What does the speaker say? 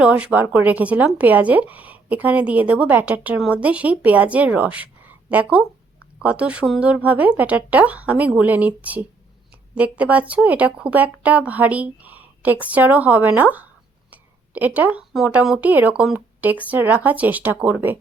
রস বার করে রেখেছিলাম পেঁয়াজের, এখানে দিয়ে দেবো ব্যাটারটার মধ্যে সেই পেঁয়াজের রস। দেখো কত সুন্দরভাবে ব্যাটারটা আমি গুলে নিচ্ছি। দেখতে পাচ্ছ এটা খুব একটা ভারী টেক্সচারও হবে না, এটা মোটামুটি এরকম টেক্সচার রাখার চেষ্টা করবে।